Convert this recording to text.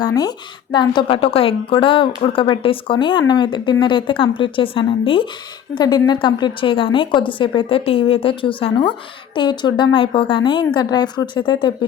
కానీ దాంతోపాటు ఒక ఎగ్ కూడా ఉడకబెట్టేసుకొని అన్నం అయితే డిన్నర్ అయితే కంప్లీట్ చేశానండి. ఇంకా డిన్నర్ కంప్లీట్ చేయగానే కొద్దిసేపు అయితే టీవీ అయితే చూశాను. టీవీ చూడడం అయిపోగానే ఇంకా డ్రై ఫ్రూట్స్ అయితే.